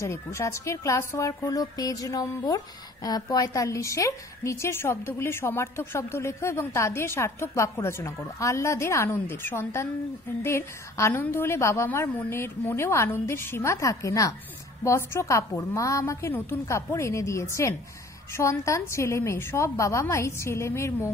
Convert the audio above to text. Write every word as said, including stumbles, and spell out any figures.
একুশ। আজকের class work হলো পেজ নম্বর পঁয়তাল্লিশের নিচের শব্দগুলি সমার্থক শব্দ লেখো এবং তাদের সার্থক বাক্য রচনা করো। আহ্লাদের, আনন্দের। সন্তানদের আনন্দ হলে বাবা মার মনের মনেও আনন্দের সীমা থাকে না। বস্ত্র, কাপড়। মা আমাকে নতুন কাপড় এনে দিয়েছেন। সন্তান, ছেলে মেয়ে। সব বাবা মাই ছেলে মেয়ের।